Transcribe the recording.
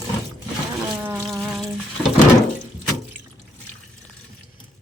Yan.